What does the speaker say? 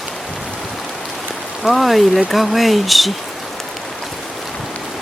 O, ile gałęzi.